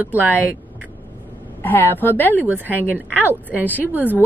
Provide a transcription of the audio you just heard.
Looked like half her belly was hanging out, and she was